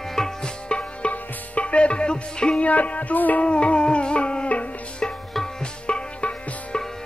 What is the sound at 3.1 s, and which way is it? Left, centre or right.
Music, left.